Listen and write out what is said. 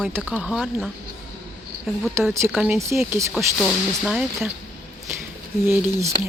Ой, така гарна. Як будто ці камінці якісь коштовні, знаєте? Є різні.